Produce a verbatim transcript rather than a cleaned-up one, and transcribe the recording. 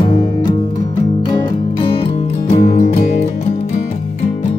(no speech)